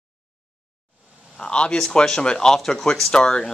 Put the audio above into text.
Obvious question, but off to a quick start.